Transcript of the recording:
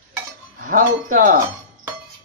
হালকা।